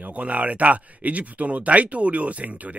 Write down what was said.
行われたエジプトの大統領選挙で。